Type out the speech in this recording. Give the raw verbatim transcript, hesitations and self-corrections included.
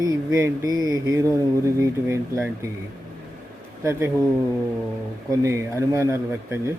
ఇవేంటి, హీరోని ఉరి తీయటం ఏంటి లాంటి లేకపోతే కొన్ని అనుమానాలు వ్యక్తం చేసి.